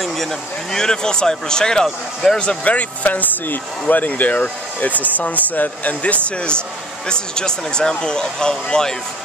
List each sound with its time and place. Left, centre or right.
0.0 s speech: centre
2.6 s speech: left